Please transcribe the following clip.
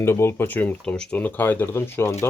De bol paça yumurtlamıştı. Onu kaydırdım şu anda.